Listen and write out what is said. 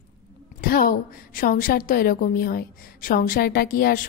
তাও সংসার তো এরকমই হয়, সংসারটা কি আর।